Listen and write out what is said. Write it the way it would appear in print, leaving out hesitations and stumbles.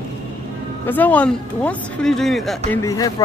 Because that one, once you finish doing it in the hair.